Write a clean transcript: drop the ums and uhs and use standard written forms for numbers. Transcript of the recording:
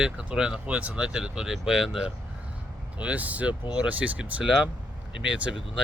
Которые находятся на территории БНР. То есть по российским целям, имеется в виду на